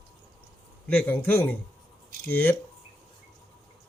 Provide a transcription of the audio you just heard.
เลขกลางเทิงนี่7